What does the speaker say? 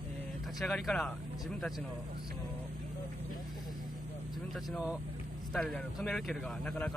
立ち上がりから自分たちのスタイルである止める蹴るがなかなか。